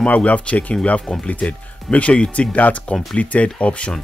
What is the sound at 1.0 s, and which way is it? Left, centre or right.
Speech, centre.